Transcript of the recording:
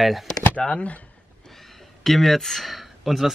Dann gehen wir jetzt uns was